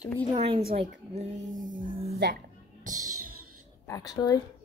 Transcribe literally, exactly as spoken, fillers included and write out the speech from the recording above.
Three lines like that. Actually.